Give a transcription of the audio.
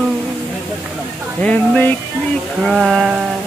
And make me cry.